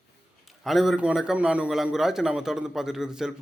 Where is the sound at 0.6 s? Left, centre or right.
Centre.